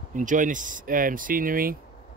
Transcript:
Enjoying this scenery.